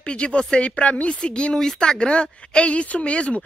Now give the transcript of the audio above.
Pedir você aí pra me seguir no Instagram, é isso mesmo.